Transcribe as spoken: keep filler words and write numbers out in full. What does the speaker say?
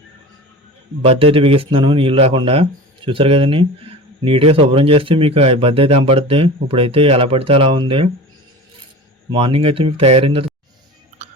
బద్ద అయితే బిగిస్తున్నాను నీళ్ళు రాకుండా. చూసారు కదండి, నీట్గా శుభ్రం చేస్తే మీకు బద్ద అయితే కనపడుద్ది. ఇప్పుడైతే ఎలా పడితే అలా ఉంది. మార్నింగ్ అయితే మీకు తయారైన.